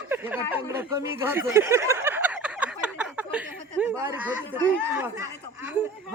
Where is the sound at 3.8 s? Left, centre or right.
Centre.